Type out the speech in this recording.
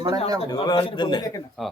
രൂപ തന്നെ.